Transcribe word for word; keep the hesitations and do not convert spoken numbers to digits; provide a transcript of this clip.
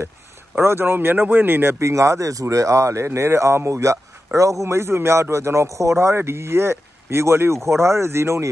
အဲ့တော့ကျွန်တော်မျက်နှာပွင့်အနေနဲ့ပေငါးဆယ်ဆိုတဲ့အားကလည်းနဲတဲ့အားမဟုတ်ဗျ။အဲ့တော့အခုမိတ်ဆွေများအတွက်ကျွန်တော်ခေါ်ထားတဲ့ဒီရဲ့မြေကွက်လေးကိုခေါ်ထားတဲ့ဈေးနှုန်းနေ။